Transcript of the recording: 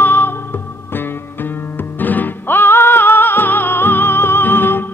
Oh.